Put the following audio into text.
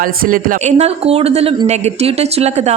വാത്സല്യത്തിൽ. എന്നാൽ കൂടുതലും നെഗറ്റീവ് ടച്ചുള്ള.